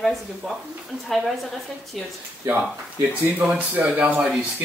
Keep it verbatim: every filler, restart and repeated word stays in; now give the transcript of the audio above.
Teilweise gebrochen und teilweise reflektiert. Ja, jetzt sehen wir uns äh, da mal die Skizze.